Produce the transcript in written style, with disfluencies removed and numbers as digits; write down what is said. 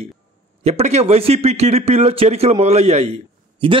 ఇప్పటికే వైసీపీ టీడీపీలో చేరికలు మొదలయ్యాయి. ఇదే.